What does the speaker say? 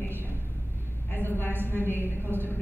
As of last Monday, the Coastal